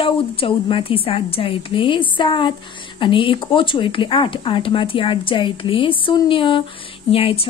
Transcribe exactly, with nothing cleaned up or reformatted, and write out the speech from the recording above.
ચૌદ, ચૌદમાંથી સાત જાય એટલે સાત અને એક ઓછો એટલે આઠ, આઠમાંથી આઠ જાય એટલે શૂન્ય. અહીંયા.